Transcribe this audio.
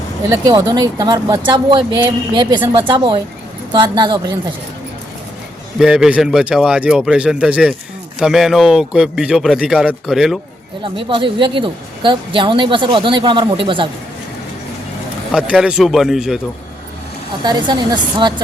એટલે કે વાંધો નહીં, તમારે બચાવવું હોય, બે બે પેશન્ટ બચાવવો હોય તો આજના જ ઓપરેશન થશે. બે પેશન્ટ બચાવવા આજે ઓપરેશન થશે. તમે એનો કોઈ બીજો પ્રતિકાર જ કરેલો? એટલે મેં પાછું એવું કીધું કે જાણું નહીં બસાવ, વાંધો નહીં, પણ અમારે મોટી બચાવજો. અત્યારે શું બન્યું છે તો? અત્યારે છે ને એને સવા.